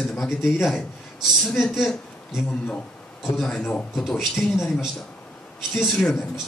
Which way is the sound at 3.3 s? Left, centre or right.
Centre.